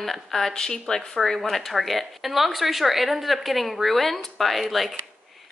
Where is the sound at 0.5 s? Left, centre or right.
Centre.